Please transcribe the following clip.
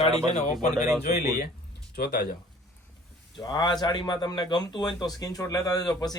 સાડી છે ને ઓપન કરીને જોઈ લઈએ, જોતા જાઓ. જો આ સાડીમાં તમને ગમતું હોય ને તો સ્ક્રીનશોટ લેતા જજો પછી.